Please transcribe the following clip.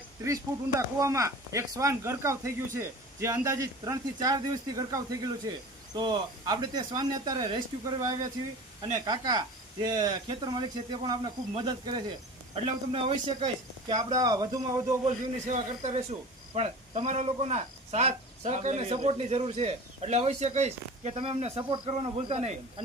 30 ફૂટ ઊંડા કૂવામાં એક શ્વાન ગરકાવ થઈ ગયું છે, જે અંદાજિત 3થી 4 દિવસથી ગરકાવ થઈ ગયેલું છે. તો આપણે તે શ્વાનને અત્યારે રેસ્ક્યુ કરવા આવ્યા છીએ અને કાકા જે ખેતર માલિક છે તે પણ આપણે ખૂબ મદદ કરે છે. એટલે હું તમને અવશ્ય કહીશ કે આપણે વધુમાં વધુ અબોલ જીવની સેવા કરતા રહીશું, પણ તમારા લોકોના સાથ, સહકાર અને સપોર્ટની જરૂર છે. એટલે અવશ્ય કહીશ કે તમે અમને સપોર્ટ કરવાનો ભૂલતા નહીં.